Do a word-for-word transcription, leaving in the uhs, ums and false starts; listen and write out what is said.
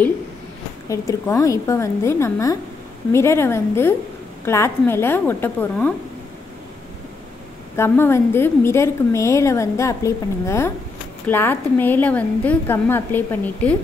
எடுத்திருக்கோம். இப்போ வந்து நம்ம மிரரை வந்து கிளாத் மேலே ஒட்ட போகிறோம். கம்மை வந்து மிரருக்கு மேலே வந்து அப்ளை பண்ணுங்கள். கிளாத் மேலே வந்து கம்மை அப்ளை பண்ணிவிட்டு.